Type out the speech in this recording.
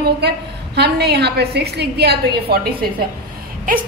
होकर हमने यहाँ पर 6 लिख दिया तो ये 46 है। इस।